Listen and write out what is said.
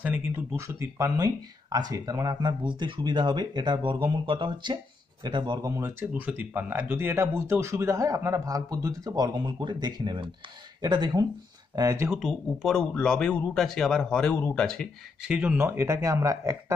কিন্তু 253ই আছে, তার মানে আপনার বুঝতে সুবিধা হবে। এটার বর্গমূল কত হচ্ছে? এটা বর্গমূল হচ্ছে 253। আর যদি এটা বুঝতেও সুবিধা হয়, আপনারা ভাগ পদ্ধতিতে বর্গমূল করে দেখে নেবেন। এটা দেখুন, যেহেতু উপরেও লবেও রুট আছে আবার হরেও রুট আছে, সেই জন্য এটাকে আমরা একটা